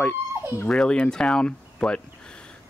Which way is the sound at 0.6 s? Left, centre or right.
Centre.